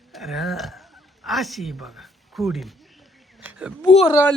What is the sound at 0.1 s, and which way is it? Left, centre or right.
Speech, centre.